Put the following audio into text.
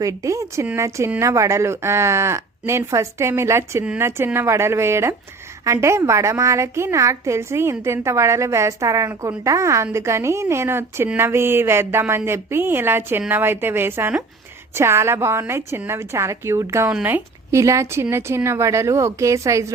పెట్టి చిన్న చిన్న వడలు, నేను ఫస్ట్ టైం ఇలా చిన్న చిన్న వడలు వేయడం. అంటే వడమాలకి నాకు తెలిసి ఇంత ఇంత వడలు వేస్తారనుకుంటా, అందుకని నేను చిన్నవి వేద్దామని చెప్పి ఇలా చిన్నవి అయితే వేశాను. చాలా బాగున్నాయి చిన్నవి, చాలా క్యూట్గా ఉన్నాయి. ఇలా చిన్న చిన్న వడలు ఒకే సైజులో.